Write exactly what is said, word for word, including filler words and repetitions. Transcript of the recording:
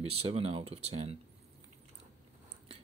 Be seven out of ten.